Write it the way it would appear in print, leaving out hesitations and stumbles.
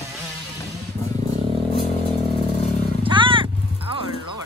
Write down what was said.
Turn! Oh, Lord.